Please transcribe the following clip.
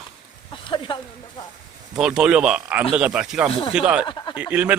허리 안 올라가. 돌려봐. 안 들어갔다. 키가 1m.